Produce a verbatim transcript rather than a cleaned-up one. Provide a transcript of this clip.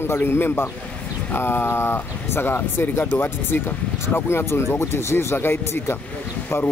Member uh, saka Sir Ricardo vatitsika, toda kunyatsonzwa Kuti zvii zvakaitika.